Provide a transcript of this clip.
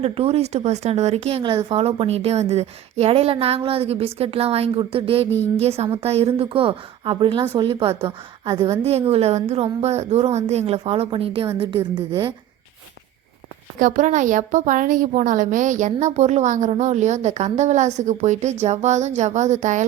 Tourist bus stand வரைக்கும் எங்களை அது ஃபாலோ பண்ணிக்கிட்டே வந்தது. இடையில நாங்களும் அதுக்கு பிஸ்கட்லாம் வாங்கி கொடுத்து, டே நீ இங்கேயே சமத்தா இருந்துக்கோ அப்படின்லாம் சொல்லி பார்த்தோம். அது வந்து எங்களை வந்து ரொம்ப தூரம் வந்து எங்களை ஃபாலோ பண்ணிக்கிட்டே வந்துட்டு இருந்தது. அதுக்கப்புறம் நான் எப்போ பழனிக்கு போனாலுமே என்ன பொருள் வாங்குறேனோ இல்லையோ, இந்த கந்தவிலாசுக்கு போயிட்டு ஜவ்வாதும் ஜவ்வாது தைலம்.